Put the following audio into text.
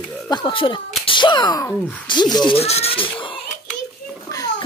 Bak bak şöyle. Silahları çıktı.